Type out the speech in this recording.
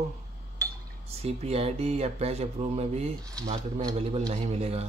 CPID या patch approve में भी मार्केट में अवेलेबल नहीं मिलेगा।